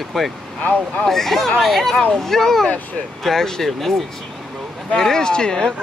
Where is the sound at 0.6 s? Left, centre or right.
Left.